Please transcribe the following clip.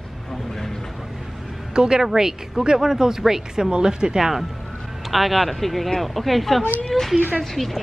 Go get a rake. Go get one of those rakes and we'll lift it down. I got it figured out. Okay, so. I want to use these as feet.